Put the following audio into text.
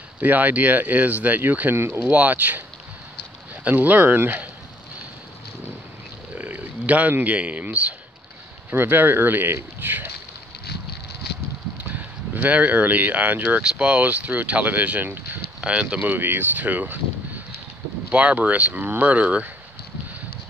The idea is that you can watch and learn gun games from a very early age. Very early, and you're exposed through television and the movies to barbarous murder.